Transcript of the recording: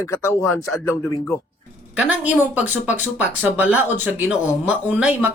Katawhan sa adlong Domingo. Kanang imong pagsupak-supak sa balaod sa Ginoo maunay.